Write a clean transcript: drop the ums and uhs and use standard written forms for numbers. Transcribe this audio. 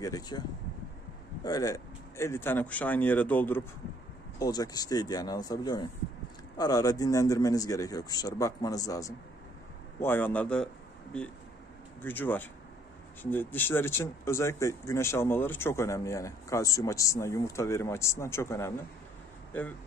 Gerekiyor. Öyle 50 tane kuşu aynı yere doldurup olacak iş değil yani, anlatabiliyor muyum? Ara ara dinlendirmeniz gerekiyor kuşları. Bakmanız lazım. Bu hayvanlarda bir gücü var. Şimdi dişiler için özellikle güneş almaları çok önemli yani. Kalsiyum açısından, yumurta verimi açısından çok önemli.